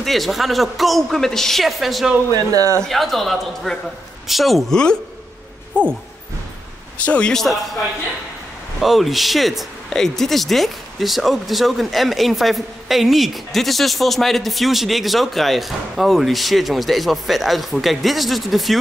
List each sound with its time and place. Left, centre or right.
0.0 s speech: centre
2.5 s speech: right
2.8 s speech: centre
7.1 s a man's voice: centre
8.8 s speech: centre